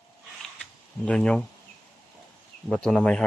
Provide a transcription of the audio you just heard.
Doon yung bato na may heart.